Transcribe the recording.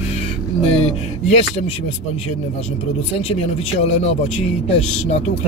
Jeszcze musimy wspomnieć o jednym ważnym producencie, mianowicie o Lenovo. Ci też natłukli.